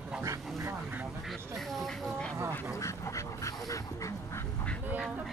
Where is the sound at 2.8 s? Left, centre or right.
Left.